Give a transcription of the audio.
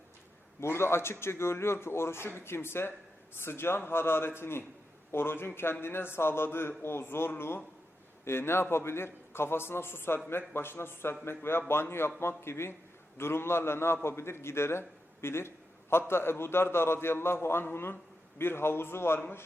Burada açıkça görülüyor ki oruçlu bir kimse sıcağın hararetini, orucun kendine sağladığı o zorluğu ne yapabilir? Kafasına su serpmek, başına su serpmek veya banyo yapmak gibi durumlarla ne yapabilir? Giderebilir. Hatta Ebu Darda radıyallahu anhu'nun bir havuzu varmış.